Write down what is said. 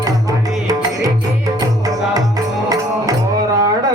శబరిగిరికి పోదాము. పోరాడ.